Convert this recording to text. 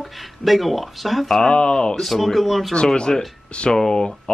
They go off. So half the time, the smoke alarms are unplugged. So is it so?